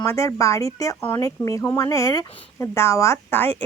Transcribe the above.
আমাদের বাড়িতে অনেক মেহমানের দাওয়াত, তাই।